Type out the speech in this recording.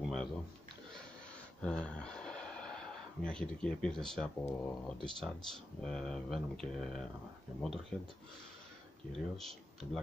Εδώ μια ηχητική επίθεση από Discharge, Venom και Motorhead κυρίως. Το Black.